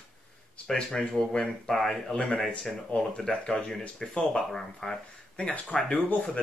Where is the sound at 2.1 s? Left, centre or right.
Left; by 5.0 s centre.